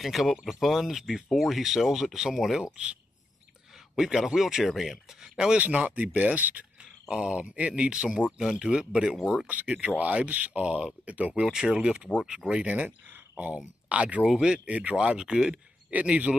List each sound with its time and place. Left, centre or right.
0.0 s speech: centre
3.9 s speech: centre
5.6 s speech: right
7.1 s speech: centre
9.5 s speech: right
12.7 s speech: right; by 15.6 s centre
15.9 s speech: right